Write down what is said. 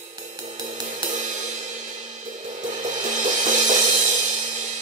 (no speech)